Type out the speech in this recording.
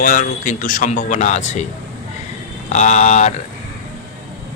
হওয়ারও কিন্তু সম্ভাবনা আছে। আর।